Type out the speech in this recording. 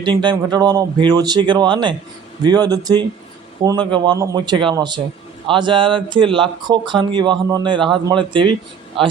Waiting time ઘટાડવાનો, ભીડ ઓછી કરવા અને વિવાદોથી પૂર્ણ કરવાનો મુખ્ય કારણો છે. આ જાહેરાતથી લાખો ખાનગી વાહનોને રાહત મળે તેવી.